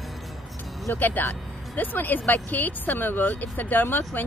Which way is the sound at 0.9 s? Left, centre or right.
Left.